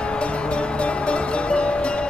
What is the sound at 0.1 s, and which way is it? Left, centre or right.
Music, left.